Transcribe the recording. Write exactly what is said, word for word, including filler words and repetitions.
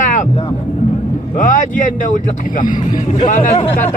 لا. ديالنا ولد القحبه.